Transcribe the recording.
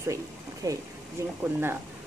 水，OK，已经滚了。